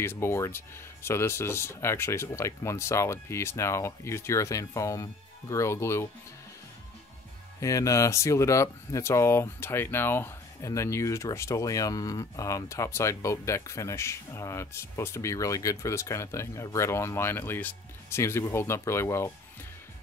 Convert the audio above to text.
These boards. So this is actually like one solid piece now. Used urethane foam, Gorilla Glue, and sealed it up. It's all tight now. And then used Rust-Oleum topside boat deck finish. It's supposed to be really good for this kind of thing. I've read online at least. Seems to be holding up really well.